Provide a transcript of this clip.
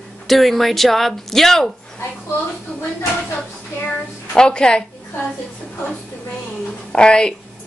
Doing my job. Yo! I closed the windows upstairs. Okay. Because it's supposed to rain. Alright.